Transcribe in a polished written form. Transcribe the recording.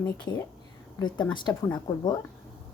মেখে লইট্টা মাছটা ভুনা করব।